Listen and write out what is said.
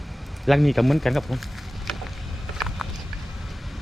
หลังนี้ก็เหมือนกันครับผม